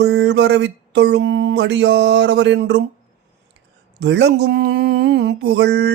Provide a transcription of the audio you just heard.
பரவித்தொழும் அடியாரவர் என்றும் விளங்கும் புகழ்.